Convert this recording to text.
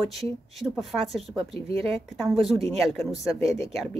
Și după față și după privire, cât am văzut din el, că nu se vede chiar bine.